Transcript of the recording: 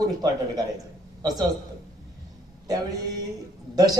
पुरुष पार्ट करायचं असं असतं. त्यावेळी दश.